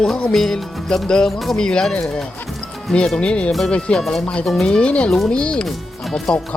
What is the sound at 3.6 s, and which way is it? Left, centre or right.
Music, centre.